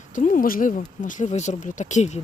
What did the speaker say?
Тому, можливо, і зроблю таке відео.